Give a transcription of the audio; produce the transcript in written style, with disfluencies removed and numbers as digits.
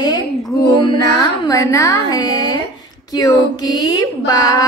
घूमना मना है क्योंकि बाहर।